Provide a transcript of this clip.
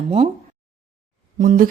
ముందుగా.